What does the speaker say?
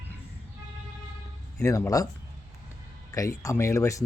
ഇനി നമ്മൾ കൈ ആ മേൾ വശം.